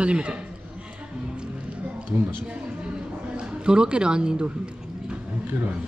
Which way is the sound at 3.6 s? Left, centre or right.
Centre.